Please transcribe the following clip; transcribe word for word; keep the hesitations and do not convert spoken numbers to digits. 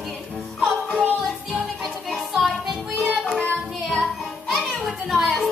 After all, it's the only bit of excitement we have around here. And who would deny us?